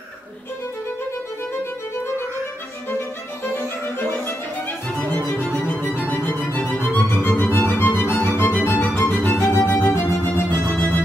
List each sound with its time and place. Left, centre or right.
5.3 s music: left